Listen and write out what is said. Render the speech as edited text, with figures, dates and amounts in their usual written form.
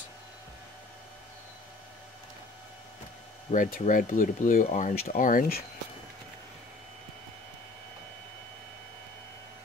Red to red, blue to blue, orange to orange.